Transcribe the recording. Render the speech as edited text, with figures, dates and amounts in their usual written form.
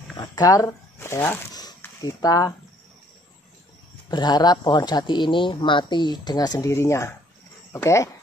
Agar ya kita berharap pohon jati ini mati dengan sendirinya. Oke.